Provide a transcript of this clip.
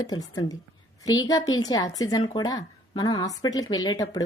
తెలుస్తుంది. ఫ్రీగా పీల్చే ఆక్సిజన్ కూడా మనం హాస్పిటల్కి వెళ్ళేటప్పుడు.